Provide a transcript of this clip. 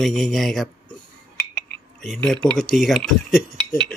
ใหญ่ๆครับ อันนี้หน่วยปกติครับ